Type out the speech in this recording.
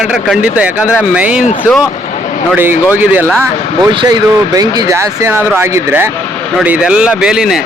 ಖಂಡಿತ, ಯಾಕಂದರೆ ಮೈನ್ಸು ನೋಡಿ ಈಗ ಹೋಗಿದೆಯಲ್ಲ, ಬಹುಶಃ ಇದು ಬೆಂಕಿ ಜಾಸ್ತಿ ಏನಾದರೂ ಆಗಿದ್ದರೆ ನೋಡಿ ಇದೆಲ್ಲ ಬೇಲಿನೇ.